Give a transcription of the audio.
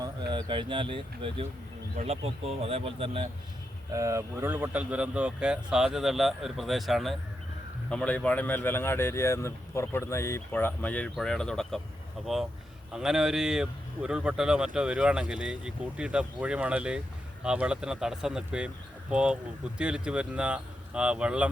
കഴിഞ്ഞാൽ ഒരു വെള്ളപ്പൊക്കവും അതേപോലെ തന്നെ ഉരുൾപൊട്ടൽ ദുരന്തമൊക്കെ സാധ്യതയുള്ള ഒരു പ്രദേശമാണ് നമ്മൾ ഈ വാണിമേൽ വിലങ്ങാട് ഏരിയ എന്ന് പുറപ്പെടുന്ന ഈ പുഴ, മയ്യഴി പുഴയുടെ തുടക്കം. അപ്പോൾ അങ്ങനെ ഒരു ഉരുൾപൊട്ടലോ മറ്റോ വരുവാണെങ്കിൽ ഈ കൂട്ടിയിട്ട പൂഴിമണൽ ആ വെള്ളത്തിന് തടസ്സം നിൽക്കുകയും അപ്പോൾ കുത്തിയൊലിച്ച് വരുന്ന ആ വെള്ളം.